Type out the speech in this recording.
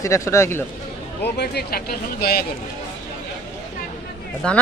100 টাকা কিলো। দয়া করবে। দানা।